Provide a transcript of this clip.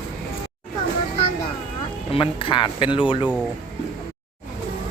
มันขาดเป็นรูรู